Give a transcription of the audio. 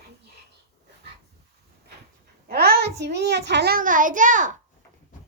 여러분, 지민이가 잘 나온 거 알죠?